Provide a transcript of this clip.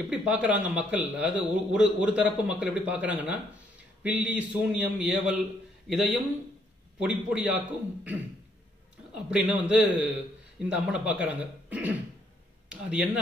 எப்படி பார்க்குறாங்க மக்கள், அதாவது ஒரு தரப்பு மக்கள் எப்படி பார்க்குறாங்கன்னா, பில்லி சூன்யம் ஏவல் இதையும் பொடி பொடியாக்கும் அப்படின்னு வந்து இந்த அம்மனை பார்க்குறாங்க. அது என்ன?